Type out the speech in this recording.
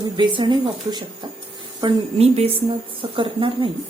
तुम्ही बेसनही वापरू शकता, पण मी बेसनाचं करणार नाही.